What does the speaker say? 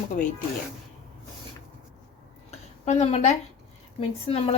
നമുക്ക് വെയിറ്റ് ചെയ്യാം. അപ്പം നമ്മുടെ മിക്സ് നമ്മൾ